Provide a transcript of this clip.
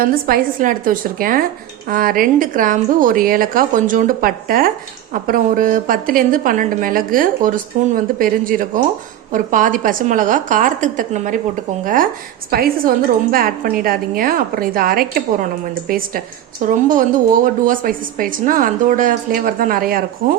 வந்து ஸ்பைசஸ்லாம் எடுத்து வச்சுருக்கேன். 2 கிராம்பு, ஒரு ஏலக்காய், கொஞ்சோண்டு பட்டை, அப்புறம் ஒரு 10லேருந்து 12 மிளகு, ஒரு ஸ்பூன் வந்து பெருஞ்சீரகம், ஒரு பாதி பச்சை மிளகா, காரத்துக்கு தக்கன மாதிரி போட்டுக்கோங்க. ஸ்பைசஸ் வந்து ரொம்ப ஆட் பண்ணிடாதீங்க. அப்புறம் இதை அரைக்க போகிறோம் நம்ம இந்த பேஸ்ட்டை. ஸோ ரொம்ப வந்து ஓவர் டூவாக ஸ்பைசஸ் போயிடுச்சுன்னா அதோட ஃப்ளேவர் தான் நிறையா இருக்கும்.